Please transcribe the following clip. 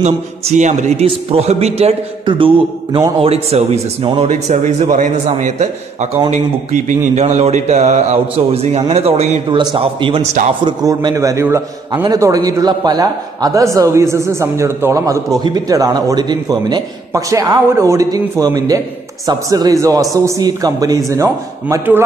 ചെയ്യാൻ പറ്റും. It is prohibited to do non audit services. Non audit service പറയുന്ന സമയത്ത് accounting, book keeping, internal audit, outsourcing അങ്ങനെ തുടങ്ങിയിട്ടുള്ള staff, even staff recruitment വരെയുള്ള അങ്ങനെ തുടങ്ങിയിട്ടുള്ള പല അതർ സർവീസസ് സംബന്ധിച്ചിടത്തോളം അത് പ്രൊഹിബിറ്റഡ് ആണ് ഓഡിറ്റിംഗ് ഫേമിനെ. പക്ഷേ ആ ഒരു ഓഡിറ്റിംഗ് ഫേമിന്റെ സബ്സിഡറീസോ അസോസിയേറ്റ് കമ്പനീസിനോ മറ്റുള്ള